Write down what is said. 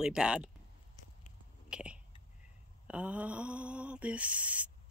Really bad. Okay. All this.